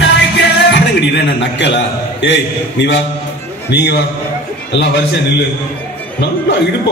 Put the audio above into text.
என்ன நக்கலா? ஏய் நீ வா, நீங்க வா, எல்லாம் வரிசையா நில்லு. நல்லா இடுப்பு.